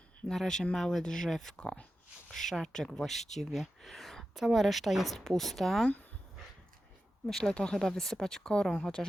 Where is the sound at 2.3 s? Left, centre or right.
Centre.